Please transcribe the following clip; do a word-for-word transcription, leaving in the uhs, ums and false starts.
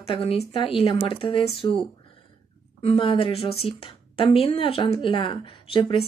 Protagonista y la muerte de su madre Rosita. También narran la represión.